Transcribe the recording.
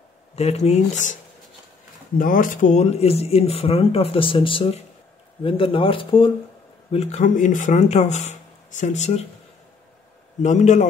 That means north pole is in front of the sensor. When the north pole will come in front of sensor, nominal.